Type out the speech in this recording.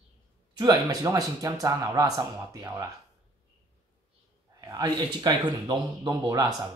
主要伊嘛是拢爱先检查，若有垃圾换掉啦。啊，这届可能拢无垃圾。